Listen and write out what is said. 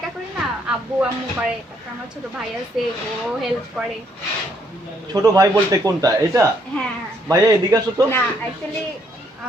একা করি না, আব্বু আম্মু করে, তারপর আমার ছোট ভাই আছে, ও হেল্প করে। ছোট ভাই বলতে কোনটা, এটা? হ্যাঁ। ভাইয়া এদিকে আসো তো। না, অ্যাকচুয়ালি।